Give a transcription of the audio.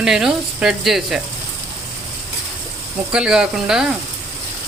నేను స్ప్రెడ్ చేశా, ముక్కలు కాకుండా.